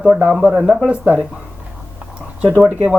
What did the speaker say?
ಅಥವಾ ಡಾಂಬರನ್ನು ಬಳಸ್ತಾರೆ. ಚಟುವಟಿಕೆ.